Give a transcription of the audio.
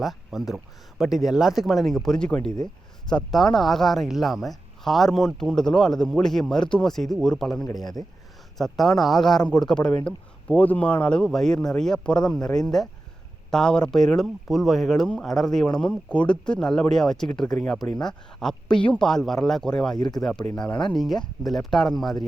வந்துடும். பட் இது எல்லாத்துக்கும் மேலே நீங்கள் புரிஞ்சிக்க வேண்டியது, சத்தான ஆகாரம் இல்லாமல் ஹார்மோன் தூண்டுதலோ அல்லது மூலிகை மருத்துவமோ செய்து ஒரு பலனும் கிடையாது. சத்தான ஆகாரம் கொடுக்கப்பட வேண்டும். போதுமான அளவு வயிறு நிறைய புரதம் நிறைந்த தாவர பயிர்களும் புல் வகைகளும் அடர் தீவனமும் கொடுத்து நல்லபடியாக வச்சுக்கிட்டு இருக்கிறீங்க அப்படின்னா, அப்பையும் பால் வரல, குறைவாக இருக்குது அப்படின்னா வேணால் நீங்கள் இந்த லெப்டாடன் மாதிரி.